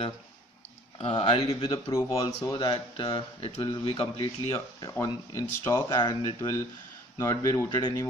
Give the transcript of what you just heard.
I'll give you the proof also that it will be completely on in stock and it will not be rooted anymore.